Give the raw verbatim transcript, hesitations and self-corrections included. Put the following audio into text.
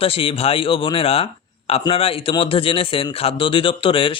প্রত্যাশী ভাই ও বোনেরা, আপনারা ইতিমধ্যে জেনেছেন খাদ্য অধিদপ্তরের।